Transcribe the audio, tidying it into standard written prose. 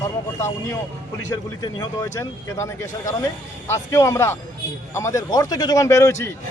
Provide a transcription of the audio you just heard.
কর্মকর্তা, উনিও পুলিশের গুলিতে নিহত হয়েছেন কেদানে গ্যাসের কারণে। আজকেও আমরা আমাদের ঘর থেকে যখন বের হয়েছি,